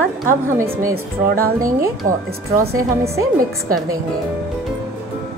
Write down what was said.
अब हम इसमें स्ट्रॉ डाल देंगे और स्ट्रॉ से हम इसे मिक्स कर देंगे।